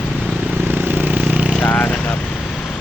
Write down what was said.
ช้านะครับ